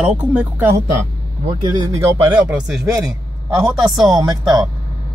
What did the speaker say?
Olha como é que o carro tá. Vou aqui ligar o painel para vocês verem. A rotação, como é que tá, ó.